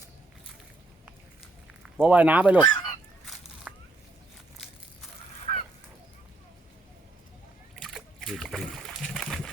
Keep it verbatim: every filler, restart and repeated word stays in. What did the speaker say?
บ่ว่ายน้ำไปลูก